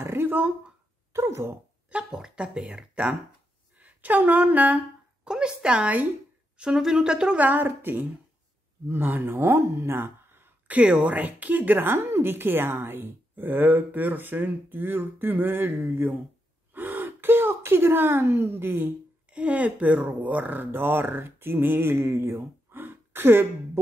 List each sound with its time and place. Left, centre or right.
0.0 s a sound: right
1.1 s speech: right
2.0 s speech: centre
5.2 s speech: centre
6.6 s speech: centre
7.3 s a woman's voice: right
10.8 s a woman's voice: centre; by 18.9 s right
19.3 s speech: centre